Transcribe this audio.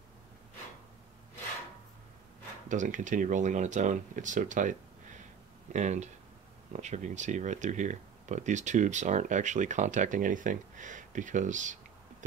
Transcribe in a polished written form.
It doesn't continue rolling on its own. It's so tight. And I'm not sure if you can see right through here, but these tubes aren't actually contacting anything because